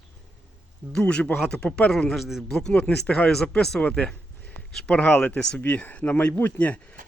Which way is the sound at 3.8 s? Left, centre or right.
Left.